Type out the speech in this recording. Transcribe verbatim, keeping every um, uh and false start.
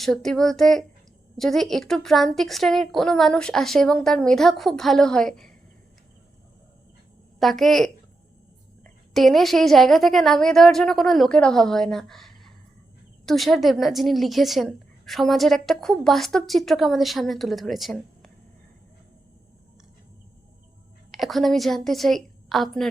সত্যি বলতে যদি একটু প্রান্তিক শ্রেণীর কোনো মানুষ আসে এবং তার মেধা খুব ভালো হয়, তাকে টেনে সেই জায়গা থেকে নামিয়ে দেওয়ার জন্য কোনো লোকের অভাব হয় না। তুষার দেবনাথ যিনি লিখেছেন, সমাজের একটা খুব বাস্তব চিত্রকে আমাদের সামনে তুলে ধরেছেন। এখন আমি জানতে চাই আপনার।